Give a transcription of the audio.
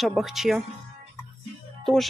Бахче. Тоже.